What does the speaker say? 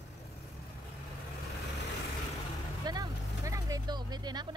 Kanang grade 2 o grade 3 na ako.